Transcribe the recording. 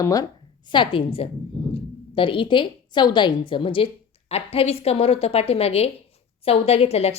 कमर 7 inch, तर इथे 14 inch म्हणजे 28 कमर होतं पाठीमागे, 14 घेतलं. लक्षात.